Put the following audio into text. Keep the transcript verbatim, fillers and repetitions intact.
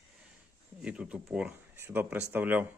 І тут упор сюди приставляв.